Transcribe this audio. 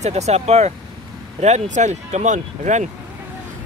Sa per. Run, Sal. Come on, run.